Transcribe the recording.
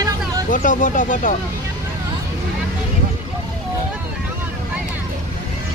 Foto, foto, foto.